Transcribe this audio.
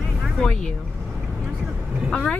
for you. All right.